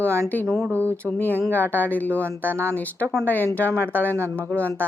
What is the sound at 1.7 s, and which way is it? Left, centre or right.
Speech, left.